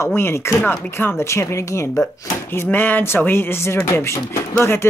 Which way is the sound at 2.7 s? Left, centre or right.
Left.